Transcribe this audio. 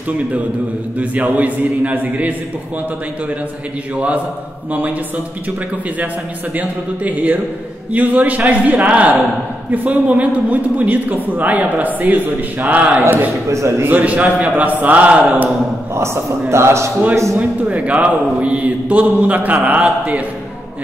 Costume dos iaôs irem nas igrejas, e por conta da intolerância religiosa, uma mãe de santo pediu para que eu fizesse a missa dentro do terreiro e os orixás viraram. E foi um momento muito bonito que eu fui lá e abracei os orixás. Olha que coisa linda. Os orixás me abraçaram. Nossa, fantástico. Foi isso. Muito legal e todo mundo a caráter.